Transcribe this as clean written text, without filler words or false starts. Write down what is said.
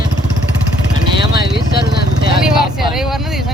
અને એમાંય વિસર્જન છે. શનિવાર છે, રવિવાર નથી.